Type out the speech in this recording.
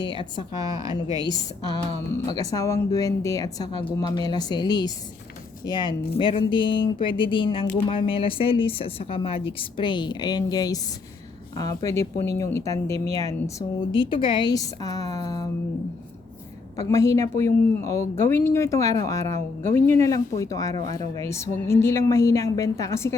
At saka ano guys, mag-asawang duwende at saka gumamela celis. Yan, meron ding, pwede din ang gumamela celis at saka magic spray. Ayan guys, pwede po ninyong itandem yan. So dito guys, pag mahina po yung, gawin niyo itong araw-araw. Gawin niyo na lang po ito araw-araw guys. Huwag, hindi lang mahina ang benta kasi.